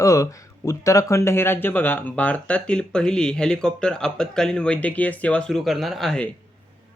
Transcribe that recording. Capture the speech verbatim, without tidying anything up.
अ उत्तराखंड हे राज्य बघा भारतातील पहिली हेलिकॉप्टर आपत्कालीन वैद्यकीय सेवा सुरू करणार आहे.